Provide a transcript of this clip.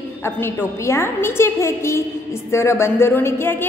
अपनी टोपियां नीचे फेंकी। इस तरह बंदरों ने क्या किया?